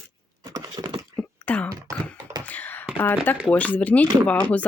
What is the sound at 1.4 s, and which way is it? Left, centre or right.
Computer keyboard, left.